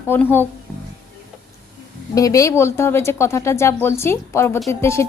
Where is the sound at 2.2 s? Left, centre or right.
Centre.